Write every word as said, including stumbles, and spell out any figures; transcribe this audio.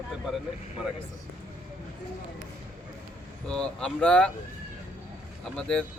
করতে পারেনি, মারা গেছে। তো আমরা আমাদের।